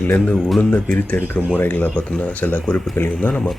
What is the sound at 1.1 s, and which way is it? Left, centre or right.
Speech, left.